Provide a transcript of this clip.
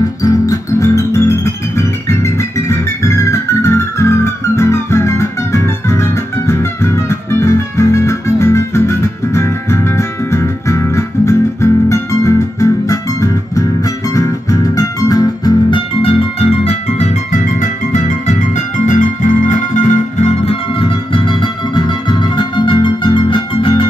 (no speech)